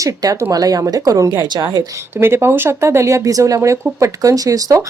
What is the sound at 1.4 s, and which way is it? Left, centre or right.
Speech, right.